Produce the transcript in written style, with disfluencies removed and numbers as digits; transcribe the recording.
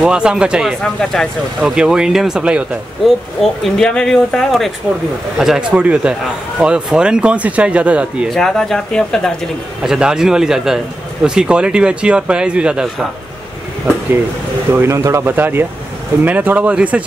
वो आसाम का चाय है। आसाम का चाय से होता है। ओके, वो इंडिया में सप्लाई होता है? वो इंडिया में भी होता है और एक्सपोर्ट भी होता है। अच्छा, एक्सपोर्ट भी होता है। हाँ। और फॉरेन कौन सी चाय ज़्यादा जाती है? ज़्यादा जाती है आपका दार्जिलिंग। अच्छा, दार्जिलिंग वाली ज़्यादा है, उसकी क्वालिटी भी अच्छी है और प्राइस भी ज़्यादा है उसका। हाँ। ओके, तो इन्होंने थोड़ा बता दिया, तो मैंने थोड़ा बहुत रिसर्च।